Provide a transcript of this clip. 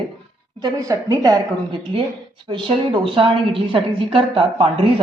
इथे मी चटणी तयार करून घेतली आहे. स्पेशली डोसा आणि इडलीसाठी जी करतात पांढरी.